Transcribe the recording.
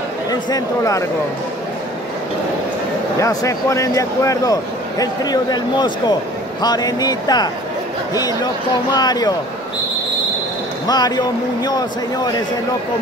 El centro largo. Ya se ponen de acuerdo el trío del Mosco, Arenita y Loco Mario. Mario Muñoz, señores, el Loco.